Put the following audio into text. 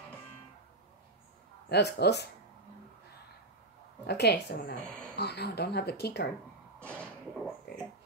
That was close. Okay, so now. Oh no, I don't have the key card. Okay.